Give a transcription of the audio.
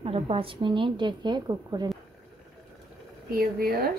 আরও 5 মিনিট ঢেকে কুক করে। প্রিয় ভিউয়ার্স।